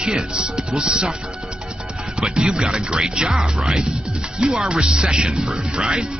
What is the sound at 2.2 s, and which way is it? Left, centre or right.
A man's voice, right.